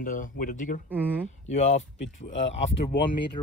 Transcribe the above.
With a digger, you have after 1 meter.